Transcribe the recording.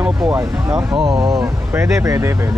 Upuan, no? Oo. Pwede.